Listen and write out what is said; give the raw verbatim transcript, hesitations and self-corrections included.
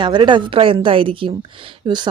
അവരുടെ അഭിപ്രായം എന്തായിരിക്കും?